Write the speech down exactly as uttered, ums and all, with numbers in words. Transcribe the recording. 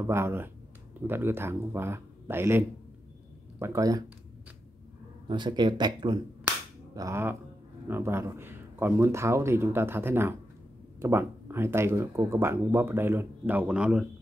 Vào rồi, chúng ta đưa thẳng và đẩy lên, bạn coi nhá, nó sẽ kêu tẹt luôn. Đó, nó vào rồi. Còn muốn tháo thì chúng ta tháo thế nào? Các bạn hai tay của, của các bạn cũng bóp ở đây luôn, đầu của nó luôn.